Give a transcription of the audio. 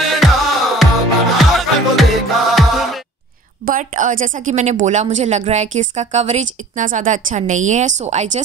but जैसा कि मैंने बोला, मुझे लग रहा है कि इसका कवरेज इतना ज़्यादा अच्छा नहीं है, सो I just